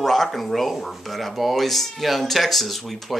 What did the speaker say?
Rock and roller, but I've always, you know, in Texas we play.